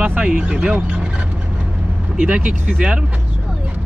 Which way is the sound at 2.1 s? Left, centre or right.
Right.